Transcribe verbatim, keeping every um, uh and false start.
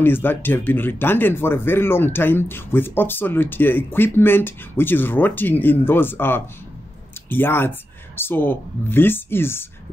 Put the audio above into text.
That have been redundant for a very long time, with obsolete uh, equipment which is rotting in those uh, yards. So this is